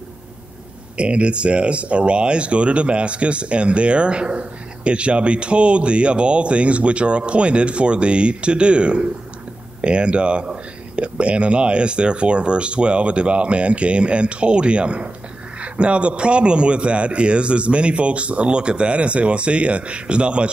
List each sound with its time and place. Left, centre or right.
0.9 s speech: right